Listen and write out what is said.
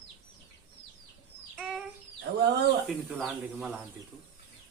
अवा, अवा, अवा. तिने तुला आणले की मला आणते तू.